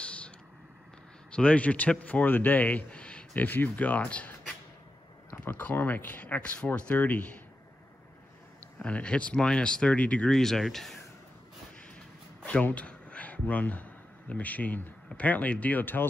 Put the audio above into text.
So there's your tip for the day. If you've got a McCormick X430 and it hits minus 30 degrees out, don't run the machine. Apparently the dealer tells